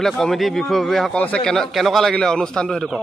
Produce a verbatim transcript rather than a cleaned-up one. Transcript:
এইফালে কমিটিৰ বিষয়ববীয়াসকল আছে। কেনে কেনেকুৱা লাগিলে অনুষ্ঠানটো, সেইটো কওক।